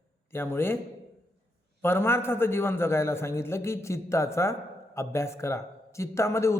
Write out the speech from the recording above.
त्यामुळे परमार्थाचं जीवन जगायला सांगितलं की चित्ताचा अभ्यास करा. चित्तामध्ये.